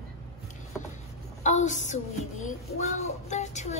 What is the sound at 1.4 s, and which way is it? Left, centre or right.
Speech, left.